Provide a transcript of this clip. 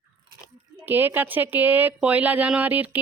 Cake আছে, cake, 1 জানুয়ারির।